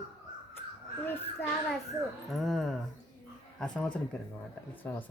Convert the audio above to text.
విశ్వావసు. ఆ సంవత్సరం పేరు అనమాట విశ్వావసు.